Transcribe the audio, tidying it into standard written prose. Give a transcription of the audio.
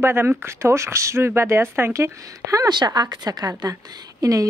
Баъд ами киртош хушрӯи баде ҳастанд, ки ҳамаша акция кардан. Ине.